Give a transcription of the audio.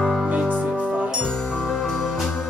Makes it fine.